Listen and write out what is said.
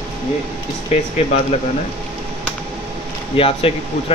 ये स्पेस के बाद लगाना है। ये आपसे पूछ रहा।